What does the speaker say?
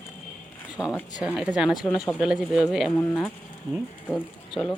সব আচ্ছা, এটা জানা ছিল না সব ডালে যে বেরোবে এমন না। তো চলো।